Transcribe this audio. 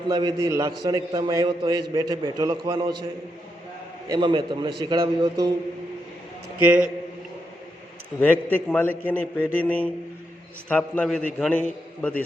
વિધિ લાક્ષણિકતામાં આવ્યો તો એ જ બેઠે બેઠો લખવાનો છે. એમાં મેં તમને શીખડાવ્યું હતું કે વૈયક્તિક માલિકીની પેઢીની સ્થાપના વિધિ ઘણી બધી.